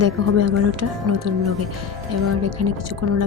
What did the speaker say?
দেখা হবে আবার ওটা নতুন ব্লগে। এবার এখানে কিছুক্ষণ ওরা।